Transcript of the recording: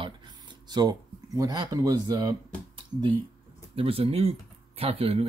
So what happened was there was a new calculator.